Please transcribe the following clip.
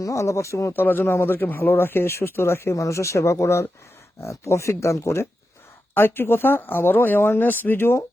আল্লাহ পাক সুবহানাহু ওয়া তাআলা যেন আমাদেরকে ভালো রাখে, সুস্থ রাখে, মানুষের সেবা করার তৌফিক দান করে। আরেকটি কথা, আবারও অ্যাওয়ারনেস ভিডিও।